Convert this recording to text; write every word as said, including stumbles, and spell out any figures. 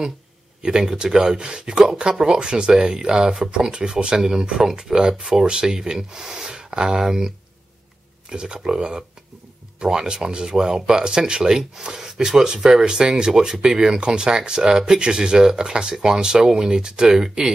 You're then good to go. You've got a couple of options there uh, for prompt before sending and prompt uh, before receiving. Um, there's a couple of other brightness ones as well, but essentially this works with various things. It works with B B M contacts. Uh, pictures is a, a classic one, so all we need to do is